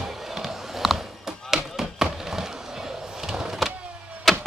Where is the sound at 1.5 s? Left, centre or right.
Centre.